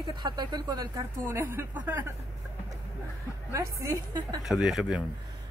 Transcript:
كنت حطيت لكم الكرتونه. ميرسي. خدي خدي من.